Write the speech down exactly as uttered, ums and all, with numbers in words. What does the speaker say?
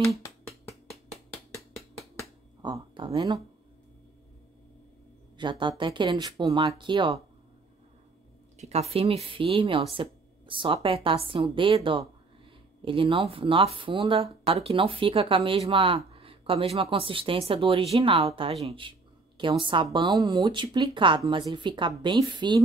Ó, tá vendo? Já tá até querendo espumar aqui, ó. Fica firme, firme, ó. Você só apertar assim o dedo, ó. Ele não, não afunda. Claro que não fica com a mesma, com a mesma consistência do original, tá, gente? Que é um sabão multiplicado, mas ele fica bem firme.